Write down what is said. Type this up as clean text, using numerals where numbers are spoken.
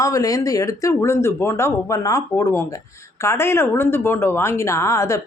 மாவுலேருந்து எடுத்து உளுந்து போண்டா ஒவ்வொன்றா போடுவோங்க. கடையில் உளுந்து போண்டா வாங்கினா அதை.